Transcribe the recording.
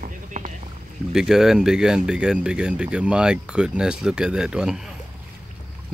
Bigger and bigger and bigger and bigger and bigger. My goodness, look at that one.